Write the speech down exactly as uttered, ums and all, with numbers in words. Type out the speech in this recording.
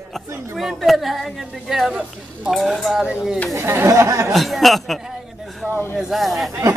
We've been hanging together a whole lot of years. She hasn't been hanging as long as I.